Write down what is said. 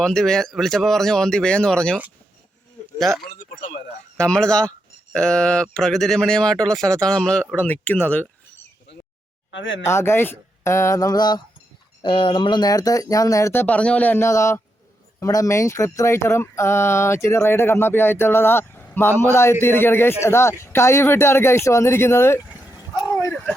On the way വിളിച്ചപ്പോൾ പറഞ്ഞു, on the way എന്ന് പറഞ്ഞു. നമ്മളിതാ പ്രകൃതി രമണീയമായിട്ടുള്ള സ്ഥലത്താണ് നമ്മൾ ഇവിടെ നിൽക്കുന്നത്. ആ ഗൈസ്, നമ്മളിതാ ഞാൻ നേരത്തെ പറഞ്ഞ പോലെ തന്നെ അതാ നമ്മുടെ മെയിൻ സ്ക്രിപ്റ്റ് റൈറ്ററും ഇച്ചിരി റൈഡ് കണ്ണാപ്പിയായിട്ടുള്ളതാ മമ്മൂദാ എത്തിയിരിക്കുകയാണ് ഗൈസ്. അതാ കൈ വിട്ടാണ് ഗൈസ് വന്നിരിക്കുന്നത്.